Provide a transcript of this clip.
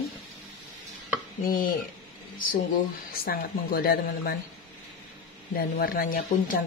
Ini sungguh sangat menggoda teman-teman. Dan warnanya pun cantik.